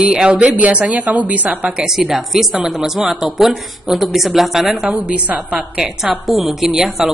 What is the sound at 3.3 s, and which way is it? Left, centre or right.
A woman's voice, centre.